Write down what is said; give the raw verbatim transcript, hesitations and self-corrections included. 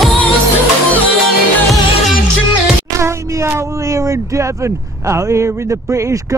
Blimey, out here in Devon, out here in the British.